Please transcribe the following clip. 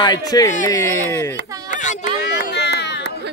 Ay, Chile.